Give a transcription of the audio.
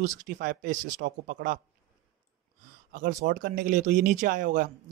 265 पे इस स्टॉक को पकड़ा, अगर शॉर्ट करने के लिए तो ये नीचे आया होगा।